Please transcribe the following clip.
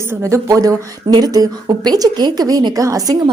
சொன்னது போதும், நிறுத்து. உன் பேச்சை கேட்கவே எனக்கு அசிங்கமா.